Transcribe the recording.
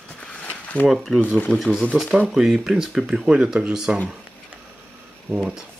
Вот, плюс заплатил за доставку. И, в принципе, приходят так же само. Вот.